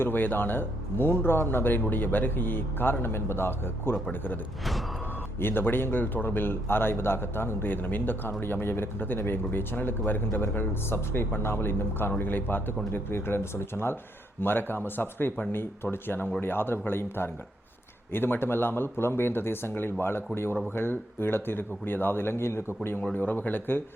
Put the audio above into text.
வயதான மூன்றாம் நபரினுடைய வருகையே காரணம் என்பதாக கூறப்படுகிறது. இந்த விடயங்கள் தொடர்பில் ஆராய்வதாகத்தான் இன்றைய தினம் இந்த காணொலி அமையவிருக்கின்றது. எனவே எங்களுடைய சேனலுக்கு வருகின்றவர்கள் சப்ஸ்கிரைப் பண்ணாமல் இன்னும் காணொலிகளை பார்த்து கொண்டிருக்கிறீர்கள் என்று சொல்லி சொன்னால் மறக்காமல் சப்ஸ்கிரைப் பண்ணி தொடர்ச்சியான உங்களுடைய ஆதரவுகளையும் தாருங்கள். இது மட்டுமல்லாமல் புலம்பெயர்ந்த தேசங்களில் வாழக்கூடிய உறவுகள், ஈழத்தில் இருக்கக்கூடிய, அதாவது இலங்கையில் இருக்கக்கூடிய உங்களுடைய உறவுகளுக்கு